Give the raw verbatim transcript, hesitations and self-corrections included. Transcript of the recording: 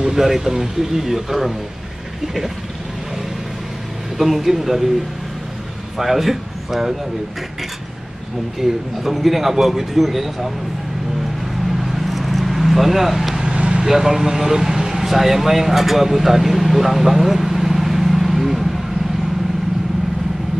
Pudar hitamnya. Iya, keren ya. Itu mungkin dari filenya. Filenya gitu. Mungkin. Atau mungkin yang abu-abu itu juga kayaknya sama. Hmm. Soalnya ya kalau menurut saya mah yang abu-abu tadi kurang banget. Hmm.